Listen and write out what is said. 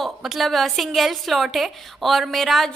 मतलब single slot है और मेरा।